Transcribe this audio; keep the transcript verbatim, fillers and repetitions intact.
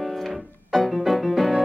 (no speech)